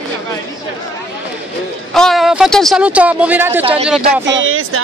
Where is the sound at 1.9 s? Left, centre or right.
Centre.